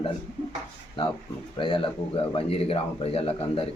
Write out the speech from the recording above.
మండల్ నా ప్రజలకు, వంజిరి గ్రామ ప్రజలకు అందరికీ.